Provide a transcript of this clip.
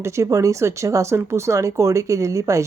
त्याची फणी स्वच्छ घासून पुसून आणि कोरडी केलेली पाहिजे.